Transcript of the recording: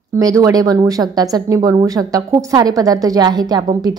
मेदूवडे बनवू शकता, चटणी बनवू शकता. खूप सारे पदार्थ जे आहे ते आपण.